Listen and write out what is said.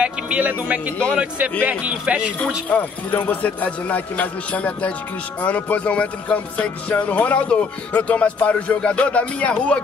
Mac Miller do McDonald's, cê perde em fast food. Ah, filhão, você tá de Nike, mas me chame até de Cristiano, pois não entro em campo sem Cristiano Ronaldo. Eu tô mais para o jogador da minha rua.